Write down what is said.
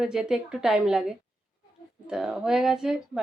যেতে একটু টাইম লাগে। তা হয়ে গেছে।